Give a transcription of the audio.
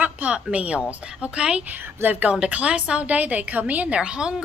Crock-Pot meals, okay? They've gone to class all day. They come in, they're hungry.